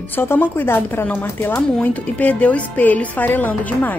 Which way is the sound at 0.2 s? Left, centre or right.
Left.